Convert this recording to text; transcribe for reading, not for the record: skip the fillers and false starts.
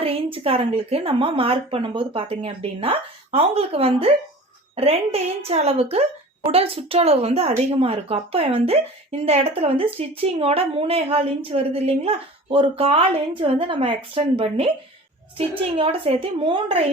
இன்ச்சுக்காரங்களுக்கு நம்ம மார்க் பண்ணும்போது பார்த்தீங்க அப்படின்னா அவங்களுக்கு வந்து 2 இன்ச் அளவுக்கு உடல் சுற்றளவு வந்து அதிகமாக இருக்கும். அப்போ வந்து இந்த இடத்துல வந்து ஸ்டிச்சிங்கோட 3.25 இன்ச் வருது இல்லைங்களா, ஒரு 1/4 இன்ச் வந்து நம்ம எக்ஸ்டெண்ட் பண்ணி ஸ்டிச்சிங்கோட சேர்த்து 3.5.